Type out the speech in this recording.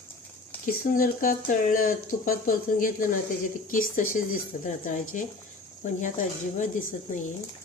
किसून जर का तळलं, तुपात परतून घेतलं ना, त्याचे ते किस तसेच दिसतात रताळ्याचे, पण ह्यात अजिबात दिसत नाही आहे.